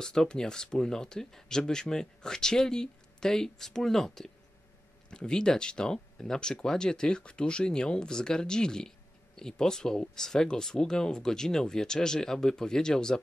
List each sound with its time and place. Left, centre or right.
0.0 s speech: centre